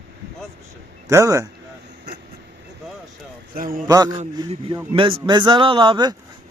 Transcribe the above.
Az bir şey. Değil mi? Bu daha aşağı. Sen Bak. Mezarı al abi.